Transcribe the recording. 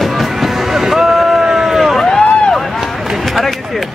Oh! Ahora quién sigue.